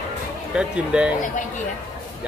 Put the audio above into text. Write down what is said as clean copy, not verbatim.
Cá chim đen.